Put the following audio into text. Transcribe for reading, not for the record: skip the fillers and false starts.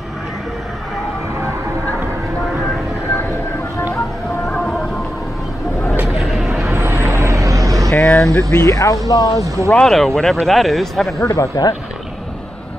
And the Outlaw's Grotto, whatever that is. Haven't heard about that.